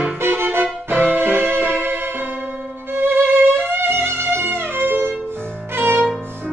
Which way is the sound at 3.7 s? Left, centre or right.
Right.